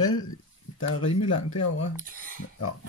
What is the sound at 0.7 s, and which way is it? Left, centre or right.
Speech, left.